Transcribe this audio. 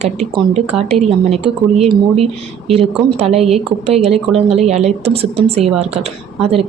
கட்டிக் கொண்டு காட்டேரி அம்மனுக்கு குழியை மூடியிருக்கும் தலையை, குப்பைகளை, குளங்களை அனைத்தும் சுத்தம் செய்வார்கள். அதற்கு.